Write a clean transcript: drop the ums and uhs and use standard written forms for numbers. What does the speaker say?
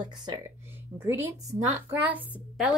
Elixir. Ingredients: knotgrass,